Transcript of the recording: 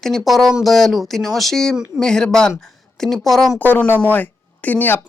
তিনি পরম দয়ালু, তিনি অসীম মেহেরবান, তিনি পরম করুণাময়। তিনি।